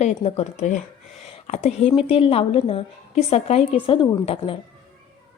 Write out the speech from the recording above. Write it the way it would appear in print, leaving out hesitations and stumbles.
प्रयत्न करतो आहे. आता हे मी तेल लावलं ना की सकाळी केस धुवून टाकणार.